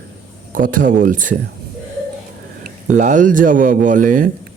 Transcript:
কথা বলছে। লাল জবা বলে।